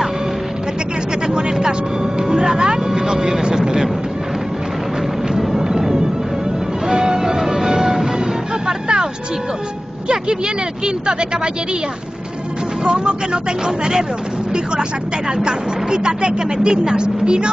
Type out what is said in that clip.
¿Qué te crees que tengo en el casco? ¿Un radar? Lo que no tienes es cerebro. Apartaos, chicos, que aquí viene el quinto de caballería. ¿Cómo que no tengo cerebro? Dijo la sartén al cazo. Quítate que me tiznas y no.